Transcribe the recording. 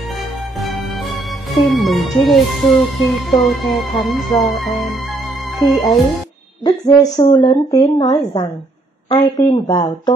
Tin mừng Chúa Giêsu Kitô theo Thánh Gioan. Khi ấy, Đức Giêsu lớn tiếng nói rằng: ai tin vào tôi.